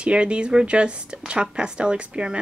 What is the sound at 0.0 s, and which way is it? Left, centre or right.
A woman's voice, right.